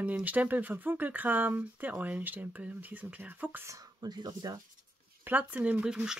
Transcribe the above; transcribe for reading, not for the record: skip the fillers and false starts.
Den Stempeln von Funkelkram, der Eulenstempel. Und hier ist ein kleiner Fuchs. Und hier ist auch wieder Platz in dem Briefumschlag.